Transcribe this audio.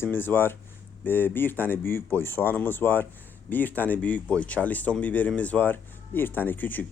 Var. Bir tane büyük boy soğanımız var. Bir tane büyük boy Charleston biberimiz var. Bir tane küçük.